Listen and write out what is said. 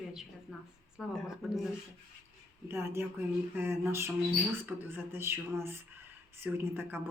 Через нас. Слава Господу за все. Да, дякуємо нашому Господу за те, що у нас сьогодні така